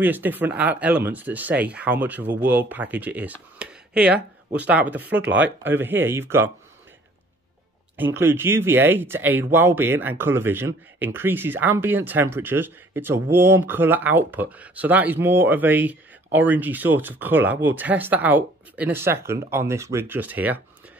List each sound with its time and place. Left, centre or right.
0.0 s speech: centre
3.5 s a sound: centre
4.6 s speech: centre
7.9 s speech: centre